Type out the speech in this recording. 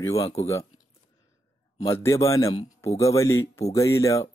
ഒഴിവാക്കുക. മദ്യപാനം, പുകവലി, പുകയില.